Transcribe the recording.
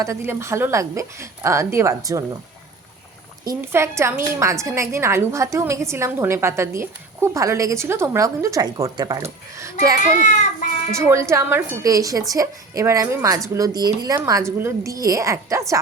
পাতা দিলে ভালো লাগবে দেওয়ার জন্য। ইনফ্যাক্ট আমি মাঝখানে একদিন আলু ভাতেও মেখেছিলাম ধনে পাতা দিয়ে, খুব ভালো লেগেছিলো, তোমরাও কিন্তু ট্রাই করতে পারো। তো এখন ঝোলটা আমার ফুটে এসেছে, এবার আমি মাছগুলো দিয়ে দিলাম। মাছগুলো দিয়ে একটা